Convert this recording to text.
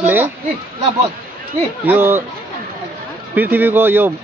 यो पृथ्वीको यो।